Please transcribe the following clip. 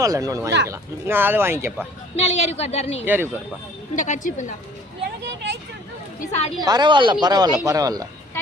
பரவாயில்ல, இன்னொன்று வாங்கிக்கலாம். நான் அதை வாங்கிக்கப்பா. மேலே ஏறி உட்கார் தரணி. ஏறி உட்காருப்பா. இந்த கர்ச்சிப்பு இந்தா. பரவாயில்ல பரவாயில்ல பரவாயில்ல.